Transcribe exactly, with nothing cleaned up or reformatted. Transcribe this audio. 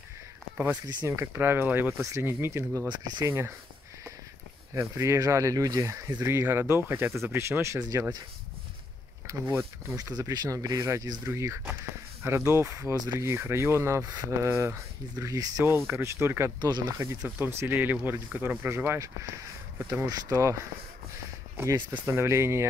По воскресеньям, как правило. И вот последний митинг был в воскресенье. Приезжали люди из других городов, хотя это запрещено сейчас делать. Вот, потому что запрещено приезжать из других городов, из других районов, э, из других сел. Короче, только должен находиться в том селе или в городе, в котором проживаешь, потому что есть постановление.